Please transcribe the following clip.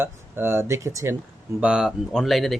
দেখেছেন বা অনলাইনে।